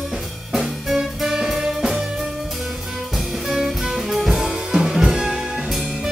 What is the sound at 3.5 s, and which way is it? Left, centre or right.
Music, centre.